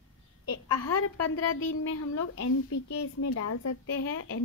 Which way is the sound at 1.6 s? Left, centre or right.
Left.